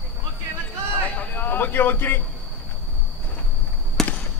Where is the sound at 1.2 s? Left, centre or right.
Left.